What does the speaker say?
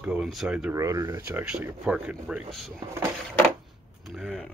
Go inside the rotor. That's actually your parking brake. So, yeah.